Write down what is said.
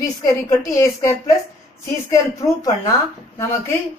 B square equal to A square plus C square prove பண்ணால் நமக்கு.